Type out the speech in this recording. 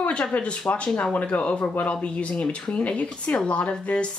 Before we jump into swatching, I want to go over what I'll be using in between. Now you can see a lot of this